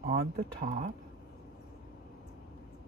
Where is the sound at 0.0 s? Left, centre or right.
Right.